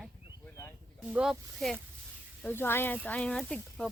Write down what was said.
ગપ છે. તો જો અહીંયા તો અહીંયા હતી ગપ.